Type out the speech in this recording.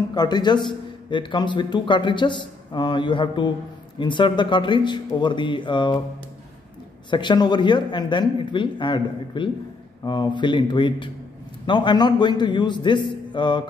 Cartridges. It comes with two cartridges. You have to insert the cartridge over the section over here, and then it will add, it will fill into it. Now I'm not going to use this.